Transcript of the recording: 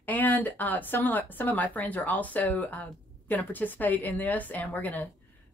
And some of my friends are also going to participate in this, and we're going to